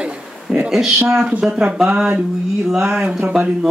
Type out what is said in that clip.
É chato, dá trabalho, ir lá é um trabalho enorme.